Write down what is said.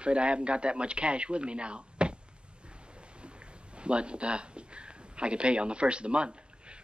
Afraid I haven't got that much cash with me now. But I could pay you on the first of the month.